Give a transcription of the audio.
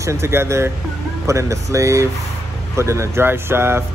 Together, put in the slave, put in the drive shaft.